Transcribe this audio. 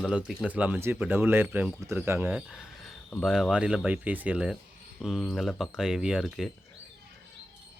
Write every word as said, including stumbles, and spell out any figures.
அளவுக்கு திக்னஸ் இல்லாமல் இருந்துச்சு. இப்போ double layer frame கொடுத்துருக்காங்க. ப வாரியில் பைஃபேசியல் நல்லா பக்கா ஹெவியாக இருக்குது.